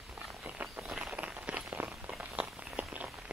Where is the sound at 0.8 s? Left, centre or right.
Centre.